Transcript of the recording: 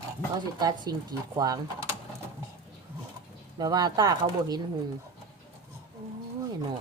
เขาสิตัดสิ่งกีดขวาง แบบว่าตาเขาบ่เห็นหุง โอ้ยเนาะ